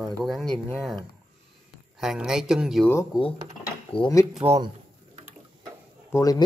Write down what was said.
Rồi cố gắng nhìn nha. Hàng ngay chân giữa của mid von. Polyamid.